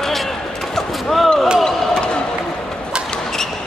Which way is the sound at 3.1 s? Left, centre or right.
Centre.